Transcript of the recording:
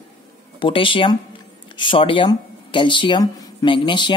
Potassium, sodium, calcium, magnesium.